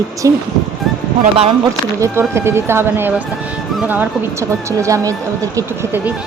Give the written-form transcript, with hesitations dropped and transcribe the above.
দিচ্ছি। ওরা বারণ করছিলো যে তোর খেতে দিতে হবে না এই অবস্থা, কিন্তু আমার খুব ইচ্ছা করছিলো যে আমি ওদেরকে একটু খেতে দিই।